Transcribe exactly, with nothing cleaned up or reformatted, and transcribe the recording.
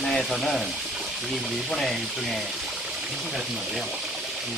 에서는 이게 이제 일본의 일종의 미신 같은 건데요. 이